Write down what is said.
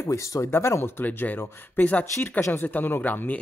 Questo è davvero molto leggero, pesa circa 171 grammi.